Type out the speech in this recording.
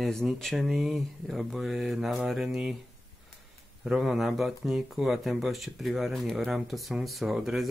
Je zničený, lebo je navarený rovno na blatníku a ten bol ešte privarený o rám, to som musel odrezať.